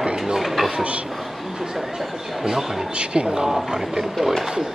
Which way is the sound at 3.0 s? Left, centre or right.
Right.